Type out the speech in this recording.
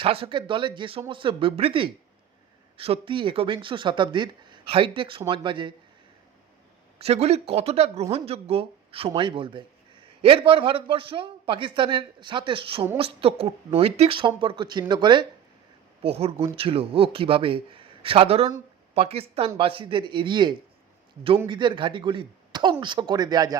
শাসকের দলের যে সমস্ত বিবৃতি সত্যি একবিংশ শতাব্দীর হাইটেক সমাজ মাঝে সেগুলি কতটা গ্রহণযোগ্য সময় বলবে। এরপর ভারতবর্ষ পাকিস্তানের সাথে সমস্ত কূটনৈতিক সম্পর্ক ছিন্ন করে প্রহর গুনছিল ও কিভাবে সাধারণ পাকিস্তানবাসীদের এড়িয়ে জঙ্গিদের ঘাঁটিগুলি ধ্বংস করে দেওয়া যায়।